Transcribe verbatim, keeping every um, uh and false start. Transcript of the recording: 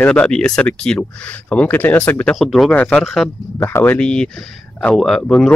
هنا بقى بيقيسها بالكيلو، فممكن تلاقي نفسك بتاخد ربع فرخة بحوالي أو من.